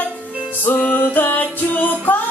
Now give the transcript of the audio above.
So that you